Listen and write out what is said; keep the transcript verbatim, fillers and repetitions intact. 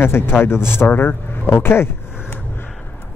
I think tied to the starter. Okay.